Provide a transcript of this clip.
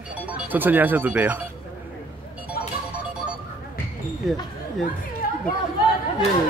천천히 하셔도 돼요. 예, 예, 예.